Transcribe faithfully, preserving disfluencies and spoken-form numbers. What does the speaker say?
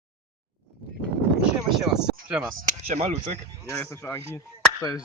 Siema, siema. Siema. Siema, Lucek. Ja jestem Franki. To jest